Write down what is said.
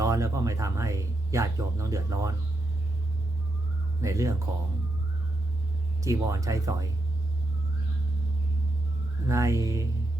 ร้อนแล้วก็ไม่ทำให้ญาติโยมต้องเดือดร้อน ในเรื่องของ จีวรใช้สอย ใน